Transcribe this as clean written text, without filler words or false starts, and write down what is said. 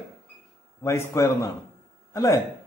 Y square എന്നാണ്, അല്ലേ?